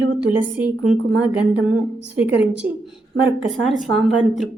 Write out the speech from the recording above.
తులసి, కుంకుమ, గంధము స్వీకరించి మరొక్కసారి స్వామివారిని.